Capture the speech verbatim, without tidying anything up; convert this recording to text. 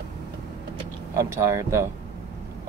I'm tired though.